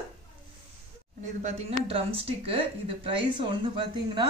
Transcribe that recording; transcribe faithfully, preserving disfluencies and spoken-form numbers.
இது பார்த்தீங்கன்னா drum stick. இது ப்ரைஸ் ஒன்று பார்த்தீங்கன்னா.